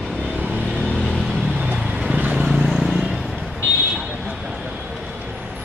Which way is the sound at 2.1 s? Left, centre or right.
Right.